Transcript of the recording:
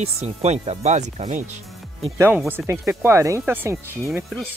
1,50 m, basicamente. Então, você tem que ter 40 centímetros.